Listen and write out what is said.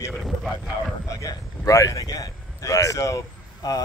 Be able to provide power again. Right. And again. And so.